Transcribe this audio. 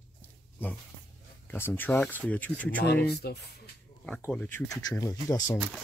Look, got some tracks for your choo-choo train. Stuff. I call it choo-choo train. Look, you got some.